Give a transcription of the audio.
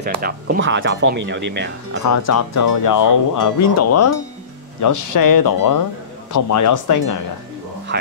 上集，咁下集方面有啲咩啊？下集就有Window 啦，有 Shadow 啦，同埋有 Stinger 嘅。係。